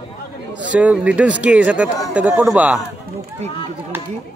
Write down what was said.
Serve ni Dunsky sa taga Cordoba.